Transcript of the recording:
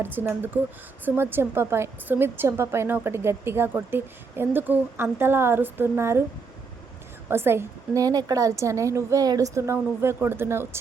అరిచినందుకు సుమిత్ చెంపపైన ఒకటి గట్టిగా కొట్టి ఎందుకు అంతలా అరుస్తున్నారు? ఒసేయ్ నేనెక్కడ అరిచానే? నువ్వే ఏడుస్తున్నావ్, నువ్వే కొడుతున్నావ్.